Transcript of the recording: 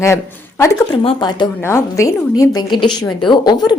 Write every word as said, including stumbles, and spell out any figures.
அதுக்கப்புறமா பார்த்தோம்னா வேணும்னே வெங்கடேஷ் வந்து ஒவ்வொரு.